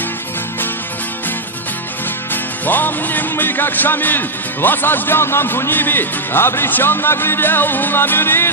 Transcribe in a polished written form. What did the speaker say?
Помним мы, как Шамиль в осажденном Гунибе обреченно глядел на.